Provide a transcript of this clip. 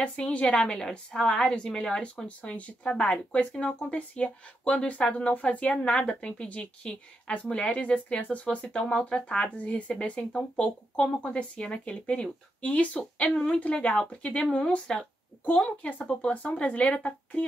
Assim gerar melhores salários e melhores condições de trabalho, coisa que não acontecia quando o Estado não fazia nada para impedir que as mulheres e as crianças fossem tão maltratadas e recebessem tão pouco como acontecia naquele período. E isso é muito legal, porque demonstra como que essa população brasileira está